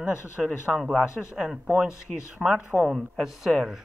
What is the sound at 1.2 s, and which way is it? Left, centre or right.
Speech, centre.